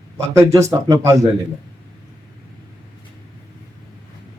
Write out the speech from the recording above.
आता जस्ट आपला पास झालेला आहे.